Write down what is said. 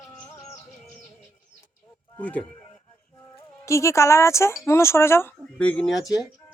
20 টাকা। কি কি কালার আছে? মনে সরে যাও। বেগনি আছে।